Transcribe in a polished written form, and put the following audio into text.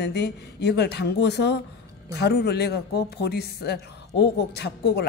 이걸 담궈서 가루를 내갖고 보리쌀, 오곡, 잡곡을.